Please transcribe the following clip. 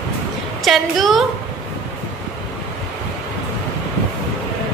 Chandu.